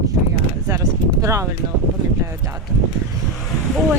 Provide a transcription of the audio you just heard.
Якщо я зараз правильно пам'ятаю дату. Ой.